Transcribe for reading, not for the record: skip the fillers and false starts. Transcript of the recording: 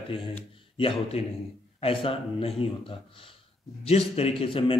हैं या होते नहीं, ऐसा नहीं होता। जिस तरीके से मैंने।